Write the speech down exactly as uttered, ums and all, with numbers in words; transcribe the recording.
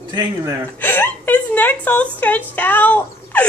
Hanging there. His neck's all stretched out.